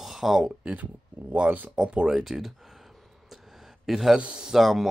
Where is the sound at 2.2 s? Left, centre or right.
Centre.